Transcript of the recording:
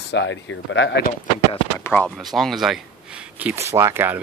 Side here, but I don't think that's my problem. As long as I keep slack out of